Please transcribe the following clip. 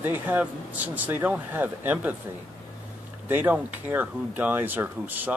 Since they don't have empathy, they don't care who dies or who suffers.